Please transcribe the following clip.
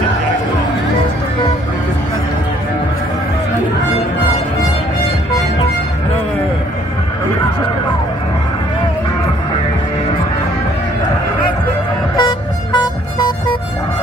(no speech)